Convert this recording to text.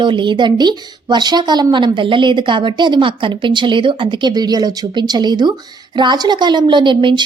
లేదండి. వర్షాకాలం మనం వెళ్ళలేదు కాబట్టి అది మాకు కనిపించలేదు, అందుకే వీడియోలో చూపించలేదు. రాజుల కాలంలో నిర్మించిన.